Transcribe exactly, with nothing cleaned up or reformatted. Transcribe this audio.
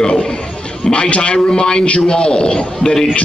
Might I remind you all that it